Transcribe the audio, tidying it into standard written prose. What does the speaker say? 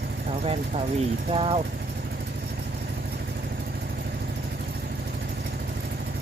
ป๋าแว่นป๋าหวีเจ้า